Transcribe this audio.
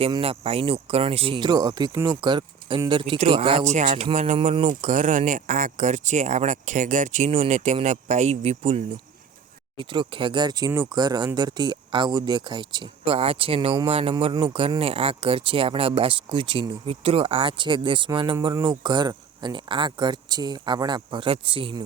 તેમના ભાઈનું કરણસિંહ. મિત્રો, અભિકનું ઘર અંદરથી મિત્રો, આ છે આઠમા નંબરનું ઘર અને આ ઘર છે આપણા ખેગારજીનું અને તેમના ભાઈ વિપુલનું. મિત્રો, ખેગારજીનું ઘર અંદરથી આવું દેખાય છે. તો આ છે નવમા નંબરનું ઘર ને આ ઘર છે આપણા બાસ્કુજીનું. મિત્રો, આ છે 10મા નંબરનું ઘર અને આ ઘર છે આપણા ભરતસિંહનું.